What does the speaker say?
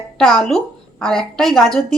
একটা আলু আর একটাই গাজর দিয়ে।